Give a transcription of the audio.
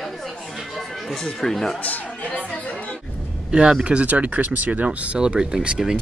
This is pretty nuts. Yeah, because it's already Christmas here. They don't celebrate Thanksgiving.